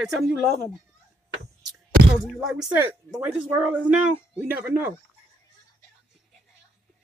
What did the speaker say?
Tell them you love them. Because like we said, the way this world is now, we never know.